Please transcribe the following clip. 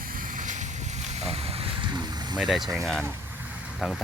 ไม่ได้ใช้งาน ทั้ง